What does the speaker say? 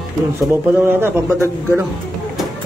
Yun, sabaw pa daw nata, pampadag ano.